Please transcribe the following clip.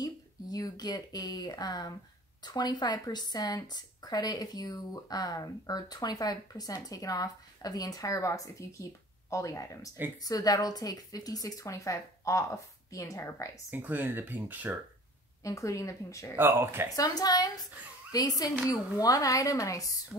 You get a 25% credit if you, or 25% taken off of the entire box if you keep all the items. So that'll take $56.25 off the entire price. Including the pink shirt. Including the pink shirt. Oh, okay. Sometimes they send you one item and I swear.